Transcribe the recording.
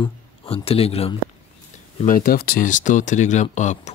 On Telegram, you might have to install Telegram app.